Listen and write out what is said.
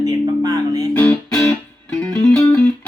เด็ดมากๆตรงนี้